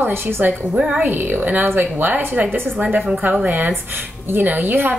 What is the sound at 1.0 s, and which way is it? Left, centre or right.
A woman's voice, right.